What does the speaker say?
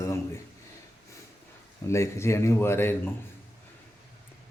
നമുക്ക് ലൈക്ക് ചെയ്യണമെങ്കിൽ ഉപകാരമായിരുന്നു.